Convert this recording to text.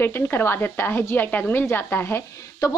Patent करवा देता है, जीआई टैग मिल जाता है, तो वो।